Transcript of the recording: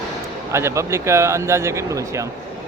આજે પબ્લિક અંદાજે કેટલું હશે આમ?